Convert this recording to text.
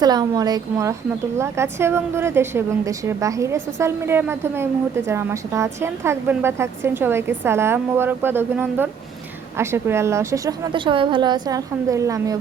আসসালামু আলাইকুম রহমতুল্লাহ। কাছে এবং দূরে, দেশে এবং দেশের বাহিরে, সোশ্যাল মিডিয়ার মাধ্যমে এই মুহূর্তে যারা আমার সাথে আছেন, থাকবেন বা থাকছেন, সবাইকে সালাম, মোবারকবাদ, অভিনন্দন। আশা করি আল্লাহ অশেষ রহমতে সবাই ভালো আছেন। আলহামদুলিল্লাহ, আমিও।